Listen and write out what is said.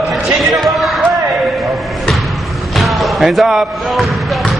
Continue to run the play. Hands up.